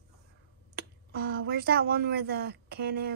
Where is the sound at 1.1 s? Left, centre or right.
Right.